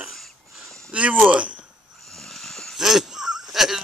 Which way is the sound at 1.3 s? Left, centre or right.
Right.